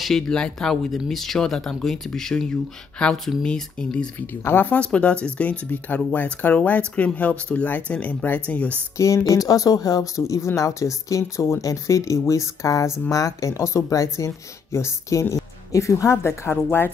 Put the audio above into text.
Shade lighter with the mixture that I'm going to be showing you how to mix in this video. Our first product is going to be Carowhite. Carowhite cream helps to lighten and brighten your skin. It also helps to even out your skin tone and fade away scars, mark, and also brighten your skin. If you have the Carowhite